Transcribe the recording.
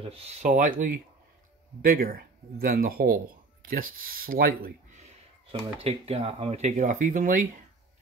It's slightly bigger than the hole, just slightly. So I'm going to take it off evenly.